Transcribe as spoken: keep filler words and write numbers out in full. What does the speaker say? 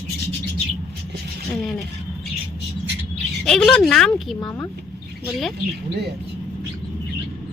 নে, নে। এগুলোর নাম কি মামা বললে? আমি ভুলে যাচ্ছি।